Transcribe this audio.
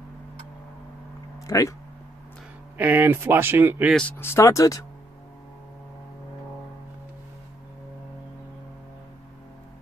Okay, and flashing is started.